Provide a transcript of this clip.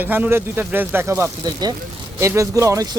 এখানুরের দুইটা ড্রেস দেখাবো আপনাদেরকে। এই ড্রেসগুলো অনেক।